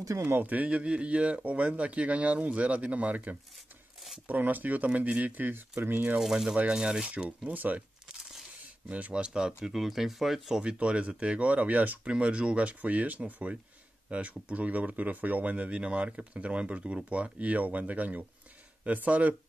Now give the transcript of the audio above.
Última malta, e a Holanda aqui a ganhar 1-0 à Dinamarca. O prognóstico eu também diria que para mim a Holanda vai ganhar este jogo. Não sei. Mas lá está, por tudo o que tem feito, só vitórias até agora. Aliás, o primeiro jogo acho que foi este, não foi? Acho que o jogo de abertura foi Holanda-Dinamarca, portanto eram ambas do grupo A e a Holanda ganhou. A Sara